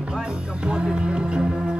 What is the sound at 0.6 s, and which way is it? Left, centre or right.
Music, centre.